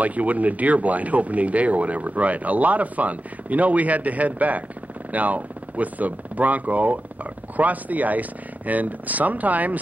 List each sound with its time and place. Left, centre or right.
0.0 s speech: right